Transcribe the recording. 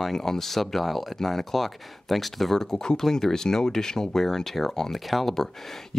On the subdial at 9 o'clock. Thanks to the vertical coupling, there is no additional wear and tear on the caliber.